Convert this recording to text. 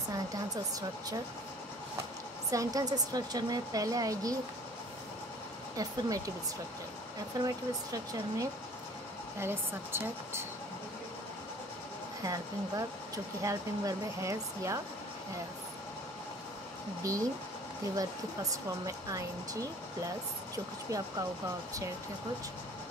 Sentence structure. Sentence structure में पहले आएगी affirmative structure. Affirmative structure में पहले subject, helping verb, जो कि हेल्पिंग वर्ब है हैज़ या have, been, फिर वर्ब की फर्स्ट फॉर्म में ING plus जो कुछ भी आपका होगा ऑब्जेक्ट या कुछ।